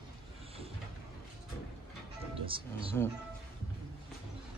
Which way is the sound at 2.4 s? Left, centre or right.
Centre.